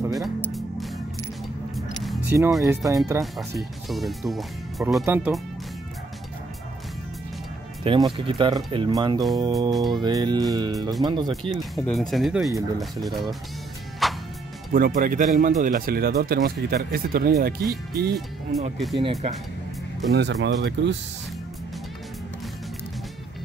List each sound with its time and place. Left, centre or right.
0.1 s music: centre
2.0 s music: centre
2.6 s speech: centre
3.3 s speech: centre
7.8 s speech: right
9.7 s speech: centre
10.0 s speech: centre
11.7 s speech: centre
14.0 s music: centre
14.7 s speech: right
18.5 s speech: centre
18.9 s speech: right
20.1 s speech: right